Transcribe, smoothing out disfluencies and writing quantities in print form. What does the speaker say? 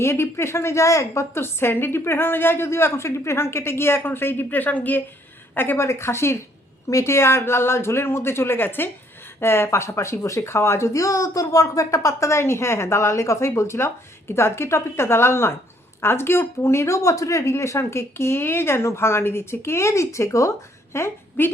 মেয়ে ডিপ্রেশনে যায়, একবার তোর স্যান্ডি ডিপ্রেশনে যায়, যদিও এখন সেই ডিপ্রেশন কেটে গিয়ে এখন সেই ডিপ্রেশন গিয়ে একেবারে খাসির মেটে আর লাল লাল ঝোলের মধ্যে চলে গেছে। পাশাপাশি বসে খাওয়া, যদিও তোর বর খুব একটা পাত্তা দেয়নি। হ্যাঁ হ্যাঁ, দালালের কথাই বলছিলাম, কিন্তু আজকের টপিকটা দালাল নয়। আজকে ওর 15 বছরের রিলেশনকে কে যেন ভাঙানি দিচ্ছে, কে দিচ্ছে গো? হ্যাঁ।